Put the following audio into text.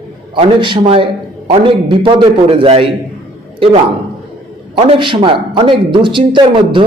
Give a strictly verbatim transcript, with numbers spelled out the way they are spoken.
অনেক সময় অনেক বিপদে পড়ে যাই এবং অনেক সময় অনেক দুশ্চিন্তার মধ্যে।